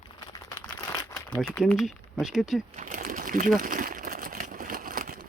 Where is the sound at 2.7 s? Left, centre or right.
Right.